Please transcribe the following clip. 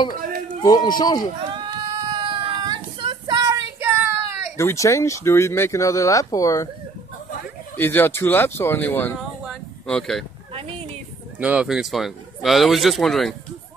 Bon, on change. I'm so sorry, guys. Do we change? Do we make another lap or is there two laps or only one? No, one. Okay. I mean, if No, I think it's fine. I was just wondering.